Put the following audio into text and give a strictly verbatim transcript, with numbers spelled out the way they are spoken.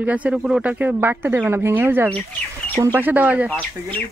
গাছের উপর ওটাকে বাড়তে দেবে না, ভেঙেও যাবে। কোন পাশে দেওয়া যায়? কাটতে গেলেই।